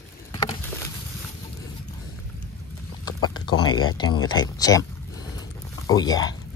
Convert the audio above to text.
Bắt cái con này ra cho người thầy xem. Ôi da.